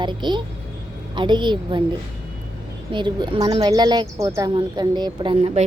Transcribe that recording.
వారికి అడిగి ఇవ్వండి. మీరు మనం వెళ్ళలేకపోతాం అనుకోండి ఎప్పుడన్నా.